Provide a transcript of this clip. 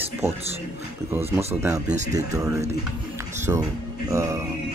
Spots, because most of them have been staked already. So.